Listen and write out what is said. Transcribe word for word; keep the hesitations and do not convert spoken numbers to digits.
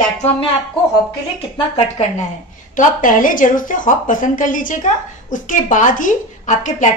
Platform में आपको hop के लिए कितना कट करना है। तो आप पहले जरूर से हॉप पसंद कर लीजिएगा, उसके बाद ही आपके प्लेटफॉर्म।